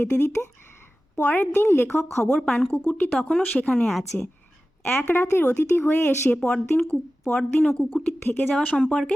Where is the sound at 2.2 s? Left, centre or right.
Centre.